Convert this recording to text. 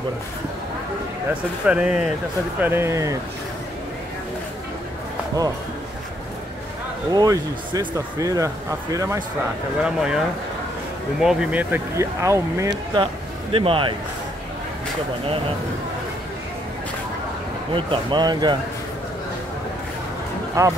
Essa é diferente, essa é diferente. Ó, hoje, sexta-feira, a feira é mais fraca. Agora amanhã o movimento aqui aumenta demais. Muita banana, muita manga.